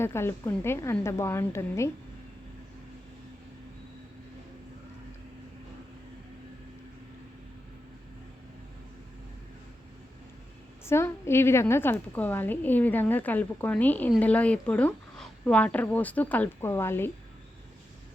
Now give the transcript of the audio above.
కలుపుకుంటే అంత బాగుంటుంది. సో ఈ విధంగా కలుపుకోవాలి. ఈ విధంగా కలుపుకొని ఇందులో ఇప్పుడు వాటర్ పోస్తూ కలుపుకోవాలి.